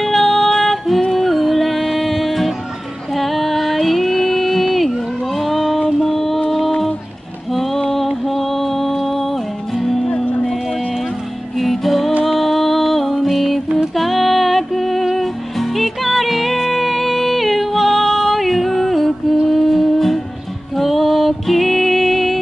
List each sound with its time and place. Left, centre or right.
0.0 s music: centre
7.5 s music: centre
11.5 s music: centre